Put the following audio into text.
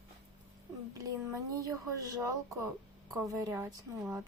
Блін, мені його жалко ковирять. Ну ладно.